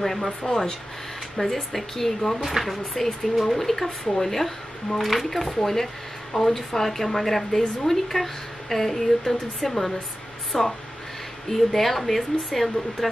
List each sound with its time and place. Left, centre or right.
0.0 s speech: centre
0.4 s speech: centre
1.4 s speech: centre